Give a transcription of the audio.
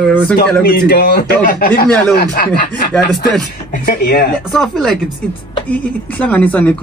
Stop me, dog. Dog, leave me alone. You understand? Yeah. So I feel like it's ihlanganisa.